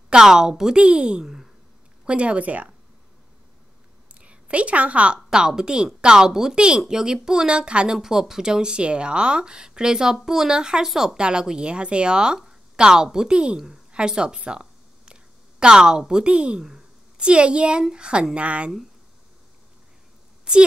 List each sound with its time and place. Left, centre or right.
0.1 s speech: centre
2.0 s speech: centre
4.1 s a woman's voice: centre
20.5 s a sound: centre